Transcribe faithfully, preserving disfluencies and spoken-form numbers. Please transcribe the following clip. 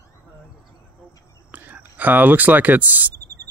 Uh, looks like it's